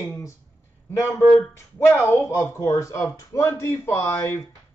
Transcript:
Number 12, of course, of 25.